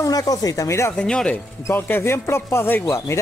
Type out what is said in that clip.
Una cosita, mirad, señores, porque siempre os pasa igual. Mirad.